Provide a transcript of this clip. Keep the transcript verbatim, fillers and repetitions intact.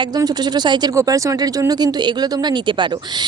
একদম ছোটো ছোটো সাইজের গোপাল সোনাদের জন্য কিন্তু এগুলো তোমরা নিতে পারো।